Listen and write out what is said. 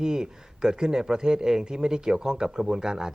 ที่เกิดขึ้นในประเทศเองที่ไม่ได้เกี่ยวข้องกับกระบวนการอาช